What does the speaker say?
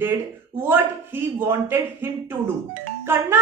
Did what he wanted him to do. करना।